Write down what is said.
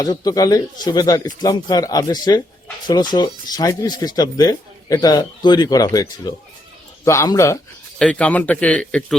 রাজত্বকালে সুবেদার ইসলাম খাঁর আদেশে 1637 খ্রিস্টাব্দে এটা তৈরি করা হয়েছিল। তো আমরা এই কামানটাকে একটু